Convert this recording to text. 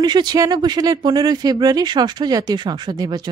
1996 সালের 15 ফেব্রুয়ারি ষষ্ঠ জাতীয় সংসদ নির্বাচন।